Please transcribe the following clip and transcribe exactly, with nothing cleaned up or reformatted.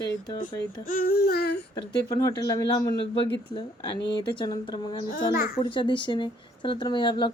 इथं का इथं. तर ते पण हॉटेलला मी लांबूनच बघितलं आणि त्याच्यानंतर मग आम्ही चाललो पुढच्या दिशेने. चला तर मग या ब्लॉग.